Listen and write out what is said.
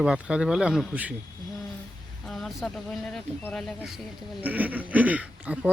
ভাত খাতে পারলে আপনি খুশি। আর আমার ছোট বোনের একটু পড়ালেখা শিখাতে পারলে। আপু।